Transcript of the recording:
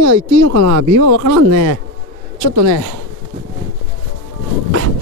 行っていいのかな、微妙わからんね。ちょっとね。